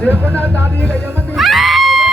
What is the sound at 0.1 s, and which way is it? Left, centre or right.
Speech, right.